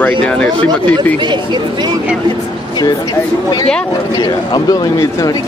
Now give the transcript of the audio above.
Right down there. See my teepee? It's big and it's See it? Yeah. Yeah. I'm building me a tent.